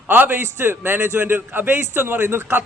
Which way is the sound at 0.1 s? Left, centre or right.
Right.